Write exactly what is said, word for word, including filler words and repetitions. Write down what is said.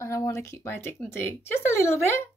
And I want to keep my dignity just a little bit.